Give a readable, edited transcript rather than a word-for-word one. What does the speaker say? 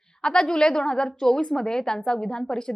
आता जुलै 2024 मध्ये त्यांचा विधान परिषदेत.